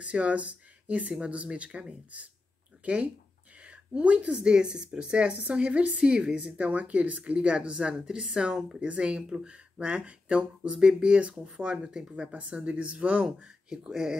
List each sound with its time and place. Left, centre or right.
0.0 s speech: right
1.2 s speech: right
12.2 s speech: right; by 14.1 s centre